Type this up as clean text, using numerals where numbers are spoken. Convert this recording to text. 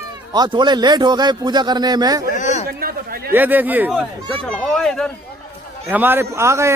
और थोड़े लेट हो गए पूजा करने में। ये देखिए हमारे आ गए।